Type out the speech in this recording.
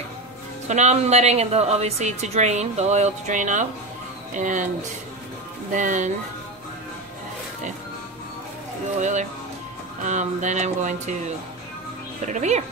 So now I'm letting it obviously to drain, the oil to drain out, and then yeah, the oil there. Then I'm going to put it over here.